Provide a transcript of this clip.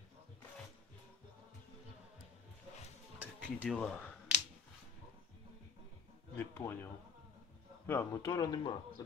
Такі діла. Не поняв. А, мотора нема.